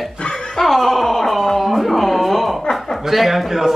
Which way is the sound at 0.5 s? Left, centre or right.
Centre.